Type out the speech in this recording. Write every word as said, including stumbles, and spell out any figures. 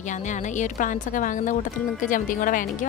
മേടിക്കാവുന്നതാണ്. ഈ ഒരു പ്ലാന്റ്സ് ഒക്കെ വാങ്ങുന്ന കൂട്ടത്തിൽ നിങ്ങൾക്ക് ജമന്തിയും കൂടെ വേണമെങ്കിൽ.